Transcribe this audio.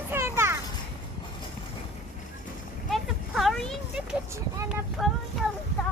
새다. There's a party in the kitchen and a party.